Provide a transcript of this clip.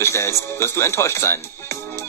Bestellst, wirst du enttäuscht sein.